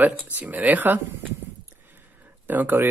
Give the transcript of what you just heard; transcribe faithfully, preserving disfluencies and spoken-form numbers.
A ver si me deja. Tengo que abrir.